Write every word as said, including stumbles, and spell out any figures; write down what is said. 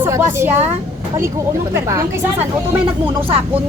Sa buwas ya, paliguon ng perfume kaysa san oto may nagmuno sa akon.